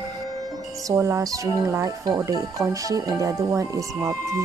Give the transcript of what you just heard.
Solar string light for the cone shape, and the other one is multi.